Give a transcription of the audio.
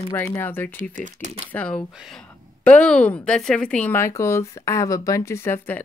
And right now they're $2.50. So boom, that's everything Michael's. I have a bunch of stuff that